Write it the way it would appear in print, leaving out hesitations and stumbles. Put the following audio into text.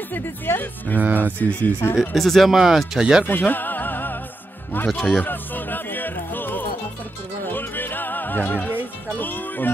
Ah, sí. Ese se llama chayar, ¿cómo se llama? Vamos a chayar. Ya, mira.